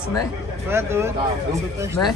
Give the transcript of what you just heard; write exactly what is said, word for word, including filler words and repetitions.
Né? Tu é doido. Né?